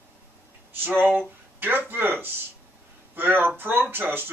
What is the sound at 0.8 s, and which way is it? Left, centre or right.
Speech, right.